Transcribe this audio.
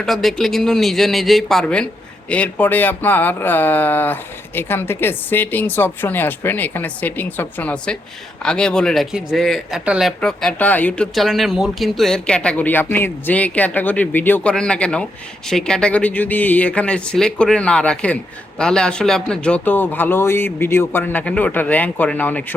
দেখলে কিন্তু নিজে নিজেই পারবেন। এরপরে আপনার এখান থেকে সেটিংস অপশনে আসবেন। এখানে সেটিংস অপশন আছে। আগে বলে রাখি যে একটা ল্যাপটপ, একটা ইউটিউব চ্যানেলের মূল কিন্তু এর ক্যাটাগরি। আপনি যে ক্যাটাগরির ভিডিও করেন না কেন, সেই ক্যাটাগরি যদি এখানে সিলেক্ট করে না রাখেন, তাহলে আসলে আপনি যত ভালোই ভিডিও করেন না কেন ওটা র্যাঙ্ক করে না অনেক।